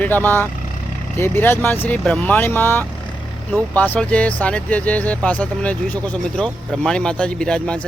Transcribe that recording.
ઉપલેટામાં જે બિરાજમાન શ્રી બ્રહ્માણીમાંનું પાછળ જે સાનિધ્ય જે છે, પાછળ તમને જોઈ શકો છો મિત્રો, બ્રહ્માણી માતાજી બિરાજમાન છે.